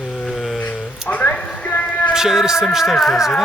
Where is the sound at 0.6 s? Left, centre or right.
Left.